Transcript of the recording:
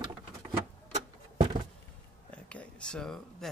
Okay, so